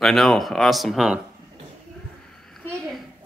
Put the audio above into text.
I know. Awesome, huh?